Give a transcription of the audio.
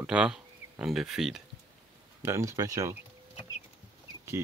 Water and they feed. Nothing special.